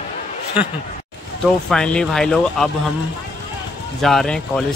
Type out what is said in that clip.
तो फाइनली भाई लोग अब हम जा रहे हैं कॉलेज।